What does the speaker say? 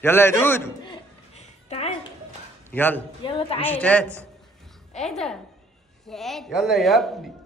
يلا يا دودو. تعال. يلا. يلا تعالى. امشي تأتي. إيه ده؟ يلا يا ابني.